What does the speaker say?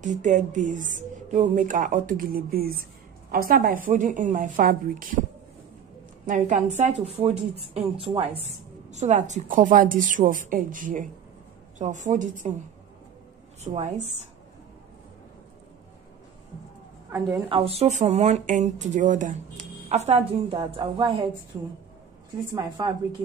Pleated base that will make our autogele base. I'll start by folding in my fabric. Now you can decide to fold it in twice so that you cover this rough edge here. So I'll fold it in twice, and then I'll sew from one end to the other. After doing that, I'll go ahead to pleat my fabric.